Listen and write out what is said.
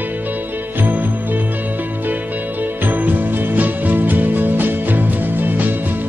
(no speech)